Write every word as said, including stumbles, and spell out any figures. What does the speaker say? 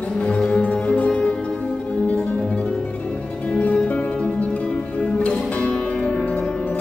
(no speech)